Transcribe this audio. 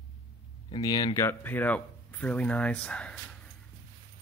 In the end, got paid out fairly nice.